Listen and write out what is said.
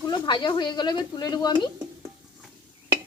গুলো ভাজা হয়ে গেলে এবার তুলে নেবো আমি।